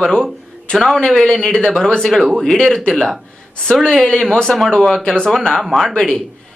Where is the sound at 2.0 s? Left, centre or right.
Centre.